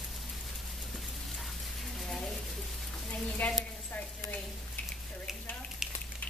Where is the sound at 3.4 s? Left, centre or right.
Left.